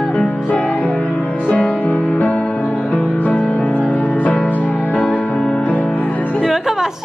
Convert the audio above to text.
你们干嘛？